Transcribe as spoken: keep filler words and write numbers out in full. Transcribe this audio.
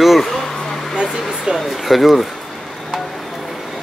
खजूर खजूर।